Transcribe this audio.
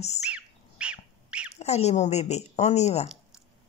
Allez mon bébé, on y va.